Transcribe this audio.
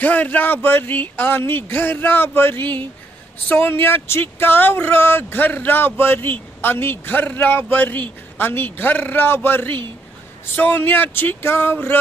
घरावरी आणि घरावरी सोन्याची कावर, घरावरी आणि घरावरी आणि घरावरी सोन्याची कावर.